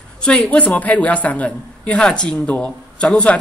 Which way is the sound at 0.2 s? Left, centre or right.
Centre.